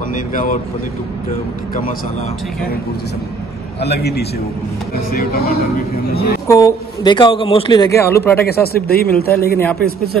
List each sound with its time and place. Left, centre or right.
0.1 s speech: left
3.8 s speech: left
6.4 s a man's voice: centre
8.5 s speech: left